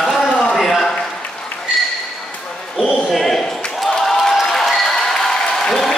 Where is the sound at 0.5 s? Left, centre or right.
Centre.